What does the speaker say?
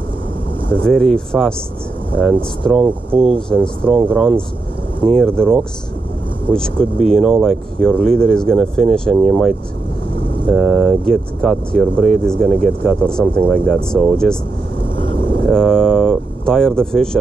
Very fast and strong pulls and strong runs near the rocks, which could be, you know, like your leader is gonna finish and you might get cut, your braid is gonna get cut or something like that. So just tire the fish.